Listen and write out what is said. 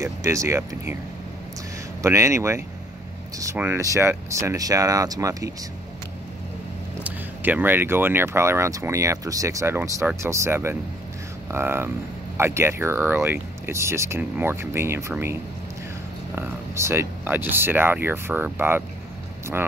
Get busy up in here. But anyway, just wanted to send a shout out to my peeps. Getting ready to go in there probably around 20 after 6. I don't start till 7. I get here early. It's just more convenient for me. So I just sit out here for about, I don't